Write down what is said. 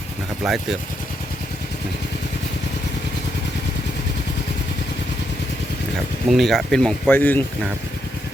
นะครับหลายเติบ นะครับหมองนี้ก็เป็นหม่องปล่อยอึ่งนะครับ